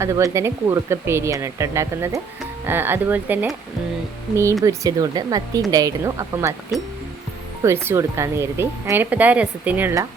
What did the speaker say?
അതുപോലെ തന്നെ കൂർക്കപ്പേരിയാണ് കേട്ടോ ഉണ്ടാക്കുന്നത്. അതുപോലെ തന്നെ മീൻ പൊരിച്ചതുകൊണ്ട് മത്തി ഉണ്ടായിരുന്നു. അപ്പോൾ മത്തി പൊരിച്ചു കൊടുക്കാമെന്ന് കരുതി. അങ്ങനെ ഇപ്പോൾ ഇതാ രസത്തിനുള്ള